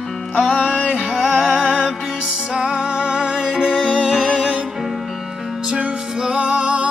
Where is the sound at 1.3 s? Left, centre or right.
Centre.